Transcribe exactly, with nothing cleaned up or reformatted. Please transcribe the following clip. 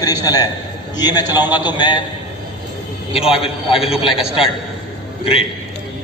है, ये मैं चलाऊंगा तो मैं you know I will I will look like a stud, great.